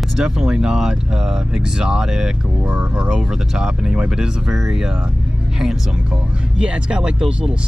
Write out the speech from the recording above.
It's definitely not exotic or over the top in any way, but it is a very handsome car. Yeah, it's got like those little